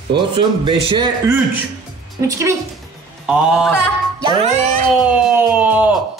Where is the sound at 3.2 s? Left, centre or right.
Centre.